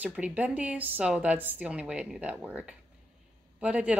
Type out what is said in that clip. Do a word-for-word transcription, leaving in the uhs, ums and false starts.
Are pretty bendy, so that's the only way I knew that work. But I did.